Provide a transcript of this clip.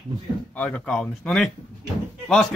Aika kaunis. Noniin, laske.